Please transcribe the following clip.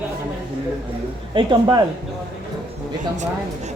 Ay, kambal. May kambal.